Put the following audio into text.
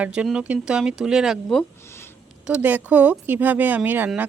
জন্য কিন্তু আমি তুলে রাখবো। তো দেখো কিভাবে আমি রান্না।